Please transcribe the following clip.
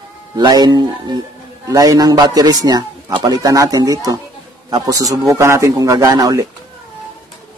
Line ng batteries niya. Papalitan natin dito. Tapos susubukan natin kung gagana uli.